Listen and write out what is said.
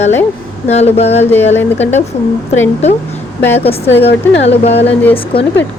నాలుగు భాగాలు చేయాలి, ఎందుకంటే ఫ్రంట్ బ్యాక్ వస్తుంది కాబట్టి నాలుగు భాగాలను చేసుకొని.